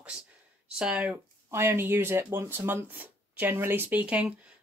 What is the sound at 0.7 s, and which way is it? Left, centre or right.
Speech, right.